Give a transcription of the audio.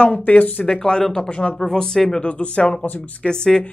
Um texto se declarando, tô apaixonado por você, meu Deus do céu, não consigo te esquecer.